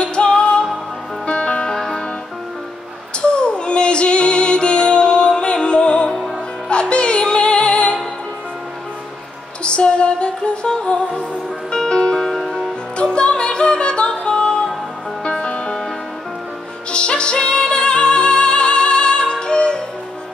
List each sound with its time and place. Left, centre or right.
0.0 s music: left
1.7 s music: centre
3.2 s music: left
9.6 s music: left
16.9 s music: left